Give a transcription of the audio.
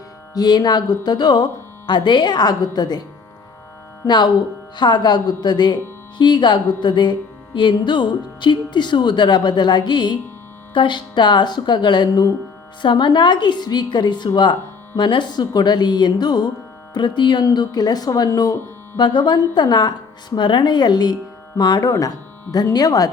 ಏನಾಗುತ್ತದೋ ಅದೇ ಆಗುತ್ತದೆ. ನಾವು ಹಾಗಾಗುತ್ತದೆ, ಹೀಗಾಗುತ್ತದೆ ಎಂದು ಚಿಂತಿಸುವುದರ ಬದಲಾಗಿ ಕಷ್ಟ ಸುಖಗಳನ್ನು ಸಮನಾಗಿ ಸ್ವೀಕರಿಸುವ ಮನಸ್ಸು ಕೊಡಲಿ ಎಂದು ಪ್ರತಿಯೊಂದು ಕೆಲಸವನ್ನು ಭಗವಂತನ ಸ್ಮರಣೆಯಲ್ಲಿ ಮಾಡೋಣ. ಧನ್ಯವಾದ.